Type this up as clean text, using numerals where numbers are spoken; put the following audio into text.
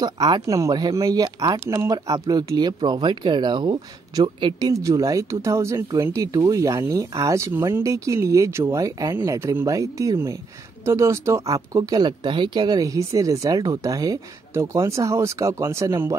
तो 8 नंबर है, मैं ये 8 नंबर आप लोगों के लिए प्रोवाइड कर रहा हूँ जो 18 जुलाई 2022 यानी आज मंडे के लिए जोवाई एंड लैट्रिनबाई तीर में। तो दोस्तों आपको क्या लगता है कि अगर यही से रिजल्ट होता है तो कौन सा हाउस का कौन सा नंबर?